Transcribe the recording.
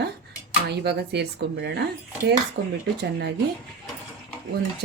ಇವಾಗ ಸೇರಿಸ್ಕೊಂಡ್ಬಿಡೋಣ. ಸೇರಿಸ್ಕೊಂಡ್ಬಿಟ್ಟು ಚೆನ್ನಾಗಿ ಒಂದು.